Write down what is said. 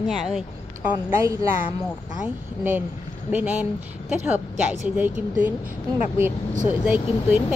Nhà ơi. Còn đây là một cái nền bên em kết hợp chạy sợi dây kim tuyến, nhưng đặc biệt sợi dây kim tuyến.